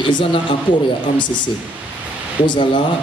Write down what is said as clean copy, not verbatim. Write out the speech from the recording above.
Eza na accord ya AMCC ozala.